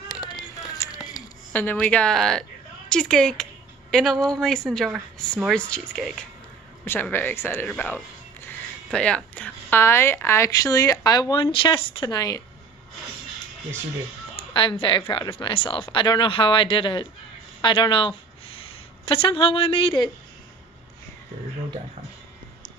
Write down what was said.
And then we got cheesecake in a little mason jar. S'mores cheesecake, which I'm very excited about. But yeah, I won chess tonight. Yes, you did. I'm very proud of myself. I don't know how I did it. I don't know. But somehow I made it. Very well done, honey.